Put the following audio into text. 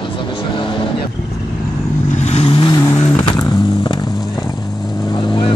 Zawieszenia to nie. Ale powiem.